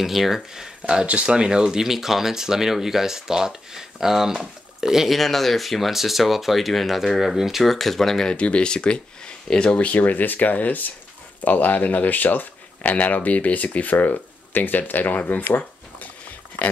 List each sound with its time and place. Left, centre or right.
0.0 s speech: centre
0.8 s speech: right
5.1 s speech: centre
7.6 s speech: centre
8.3 s speech: left
9.8 s speech: left